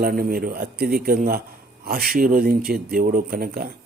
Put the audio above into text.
మీరు అత్యధికంగా ఆశీర్వదించే దేవుడు కనుక.